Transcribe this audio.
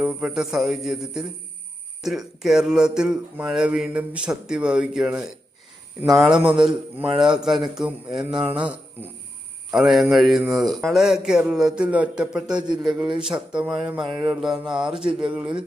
രൂപപ്പെട്ട സാഹചര്യത്തിൽ കേരളത്തിൽ മഴ വീണ്ടും ശക്തി പ്രാപിക്കുകയാണ്. നാളെ മുതൽ മഴ കനക്കും എന്നാണ് അറിയാൻ കഴിയുന്നത്. നാളെ കേരളത്തിൽ ഒറ്റപ്പെട്ട ജില്ലകളിൽ ശക്തമായ മഴയുള്ളതാണ്. 6 ജില്ലകളിൽ.